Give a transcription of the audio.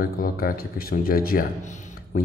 Vai colocar aqui a questão de adiar. O